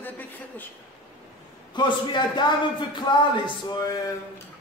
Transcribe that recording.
The big chiddush. Because we are davening for Klal Yisrael.